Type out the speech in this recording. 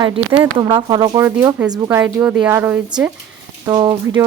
আইডিতে তোমরা ফলো করে দিও, ফেসবুক আইডিও দেওয়া রয়েছে। তো ভিডিও।